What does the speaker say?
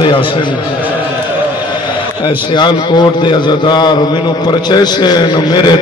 آسن۔ اے سیالکوٹ دے عزادار مینوں پرچیسن، میرے۔